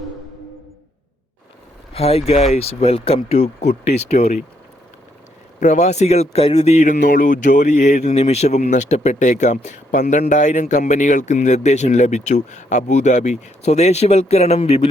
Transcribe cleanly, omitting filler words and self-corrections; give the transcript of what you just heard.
Hi guys, welcome to Kutty Story. പ്രവാസികൾ കരുതിയിരുന്നോളൂ, ജോലി ഏത് നിമിഷവും നഷ്ടപ്പെട്ടേക്കാം. 12,000 കമ്പനികൾക്ക് നിർദ്ദേശം ലഭിച്ചു. അബുദാബി സ്വദേശിവൽക്കരണം.